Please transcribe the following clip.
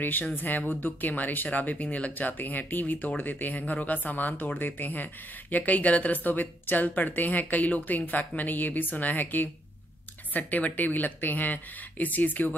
हैं वो दुख के मारे शराबें पीने लग जाते हैं, टीवी तोड़ देते हैं, घरों का सामान तोड़ देते हैं, या कई गलत रस्तों पे चल पड़ते हैं। कई लोग तो इनफैक्ट मैंने ये भी सुना है कि सट्टे वट्टे भी लगते हैं इस चीज़ के ऊपर।